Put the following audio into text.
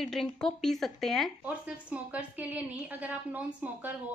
Drink को P सकते हैं। और सिर्फ स्मोकर्स के लिए नहीं, अगर आप नॉन स्मोकर हो,